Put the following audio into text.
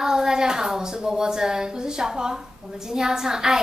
Hello，大家好，我是波波珍，我是小花。我们今天要唱《爱。